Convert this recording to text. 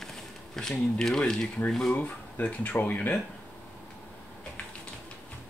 First thing you can do is you can remove the control unit.